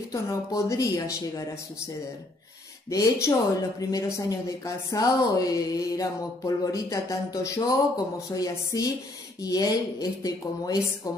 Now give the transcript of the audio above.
Esto no podría llegar a suceder. De hecho, en los primeros años de casado éramos polvorita tanto yo como soy así y él como es, como